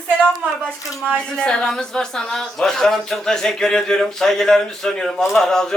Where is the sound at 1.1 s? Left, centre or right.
Centre.